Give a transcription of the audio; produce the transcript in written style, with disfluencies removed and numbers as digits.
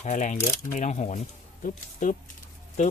ใช้แรงเยอะไม่ต้องโหนตึ๊บตึ๊บ ตึ๊บ